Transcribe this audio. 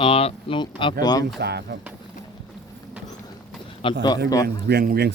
อ๋อ เอาตั๋ว เวียงสาครับ เอาตั๋ว เวียง